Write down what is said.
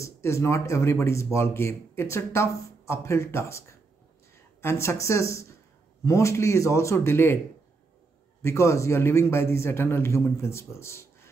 Is not everybody's ball game. It's a tough uphill task. And success mostly is also delayed because you are living by these eternal human principles.